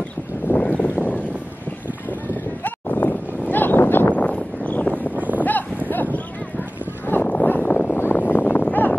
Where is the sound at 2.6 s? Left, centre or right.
Left.